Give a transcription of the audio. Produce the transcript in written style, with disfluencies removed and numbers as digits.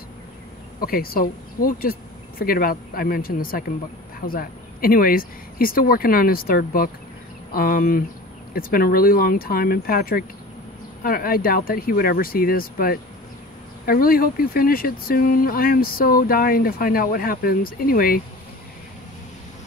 Okay, so we'll just forget about I mentioned the second book. How's that? Anyways, he's still working on his third book. It's been a really long time, and Patrick, I doubt that he would ever see this, but I really hope you finish it soon. I am so dying to find out what happens. Anyway,